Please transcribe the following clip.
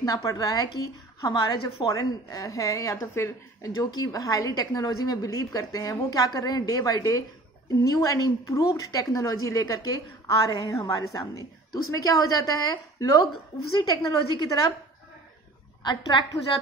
देखना पड़ रहा है कि हमारा जो फॉरेन है या तो फिर जो कि हाईली टेक्नोलॉजी में बिलीव करते हैं, वो क्या कर रहे हैं, day by day new and improved technology लेकर के आ रहे हैं हमारे सामने। तो उसमें क्या हो जाता है, लोग उसी टेक्नोलॉजी की तरफ अट्रैक्ट हो जाते।